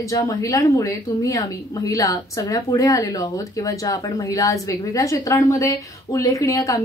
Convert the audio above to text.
ज्या महिलांमुळे तुम्ही आम्ही महिला सगळ्या पुढे आलेलो आहोत किंवा ज्या आपण महिला आज वेगवेगळ्या क्षेत्रांमध्ये उल्लेखनीय.